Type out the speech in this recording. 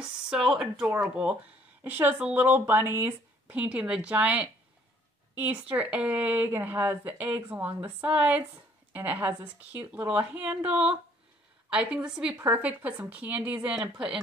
So adorable. It shows the little bunnies painting the giant Easter egg, and it has the eggs along the sides, and it has this cute little handle. I think this would be perfect. Put some candies in and put in